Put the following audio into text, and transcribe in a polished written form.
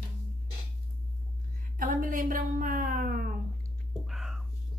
Ela me lembra uma.